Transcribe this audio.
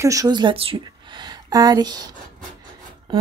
Chose là-dessus. Allez.